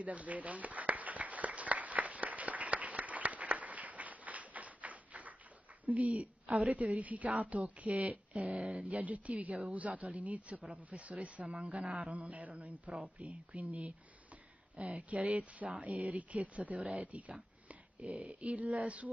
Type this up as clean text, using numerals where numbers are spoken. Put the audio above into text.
Davvero. Vi avrete verificato che gli aggettivi che avevo usato all'inizio per la professoressa Manganaro non erano impropri, quindi chiarezza e ricchezza teoretica. Il suo